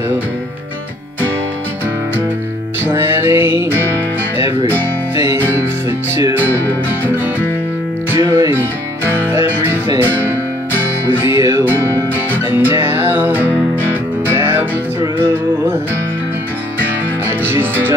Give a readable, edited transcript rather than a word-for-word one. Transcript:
Planning everything for two, doing everything with you. And now that we're through, I just